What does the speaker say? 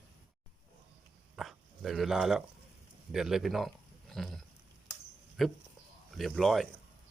ได้เวลาแล้ว เด็ดเลยพี่น้อง ฮึบ เรียบร้อย